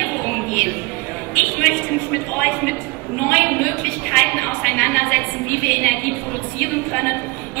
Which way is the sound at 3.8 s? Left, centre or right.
Left.